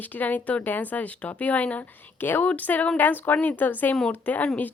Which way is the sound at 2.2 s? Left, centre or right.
Left.